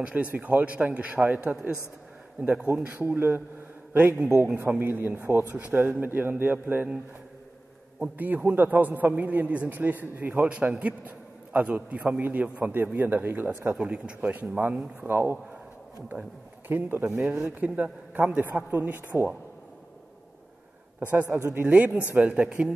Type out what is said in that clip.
Schleswig-Holstein gescheitert ist, in der Grundschule Regenbogenfamilien vorzustellen mit ihren Lehrplänen. Und die 100.000 Familien, die es in Schleswig-Holstein gibt, also die Familie, von der wir in der Regel als Katholiken sprechen, Mann, Frau und ein Kind oder mehrere Kinder, kam de facto nicht vor. Das heißt also, die Lebenswelt der Kinder